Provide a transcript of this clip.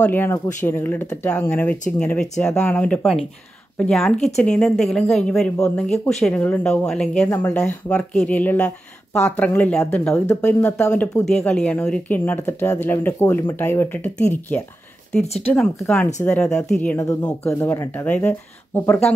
പോലെയാണ് കുഷ്യനുകൾ എടുത്തിട്ട് അങ്ങനെ വെച്ച് ഇങ്ങനെ വെച്ച്, അതാണ് അവന്റെ പണി. അപ്പം ഞാൻ കിച്ചണിൽ നിന്ന് എന്തെങ്കിലും കഴിഞ്ഞ് വരുമ്പോൾ ഒന്നെങ്കിൽ കുഷ്യനുകളുണ്ടാവും, അല്ലെങ്കിൽ നമ്മളുടെ വർക്ക് ഏരിയയിലുള്ള പാത്രങ്ങളില്ല അതുണ്ടാവും. ഇതിപ്പോൾ ഇന്നത്തെ അവന്റെ പുതിയ കളിയാണ്. ഒരു കിണ്ണെടുത്തിട്ട് അതിലവന്റെ കോലുമിഠായി വിട്ടിട്ട് തിരിക്കുക, തിരിച്ചിട്ട് നമുക്ക് കാണിച്ചു തരാം അതാ തിരിയണത് നോക്കുക എന്ന് പറഞ്ഞിട്ട്. അതായത് മൂപ്പർക്ക്.